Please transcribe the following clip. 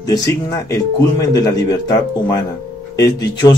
Designa el culmen de la libertad humana. Es dichoso.